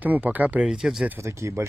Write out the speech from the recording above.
Поэтому пока приоритет взять вот такие большие.